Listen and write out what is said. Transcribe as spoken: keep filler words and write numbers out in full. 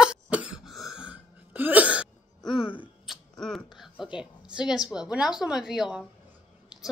mm, mm. Okay, so guess what? When I was on my V R,